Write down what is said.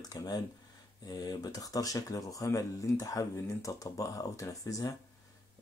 كمان بتختار شكل الرخامة اللي انت حابب ان انت تطبقها أو تنفذها.